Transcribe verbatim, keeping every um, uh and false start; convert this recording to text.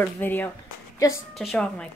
Video just to show off my.